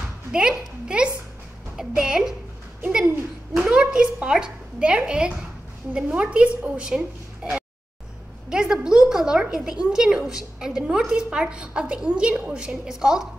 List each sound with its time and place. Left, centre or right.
0.3 s a woman's voice: centre
3.5 s a woman's voice: centre
8.5 s a woman's voice: centre